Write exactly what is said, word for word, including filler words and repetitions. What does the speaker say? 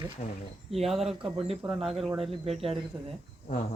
ಹಾಂ. ಈಗ ಯಾವ್ದಾರ ಬಂಡೀಪುರ, ನಾಗರಹೊಳೆಯಲ್ಲಿ ಬೇಟೆಯಾಡಿರ್ತದೆ. ಹಾಂ.